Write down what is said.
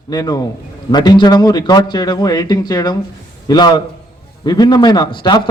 నేను నటించడము, రికార్డ్ చేయడము, ఎడిటింగ్ చేయడం, ఇలా విభిన్నమైన స్టాఫ్.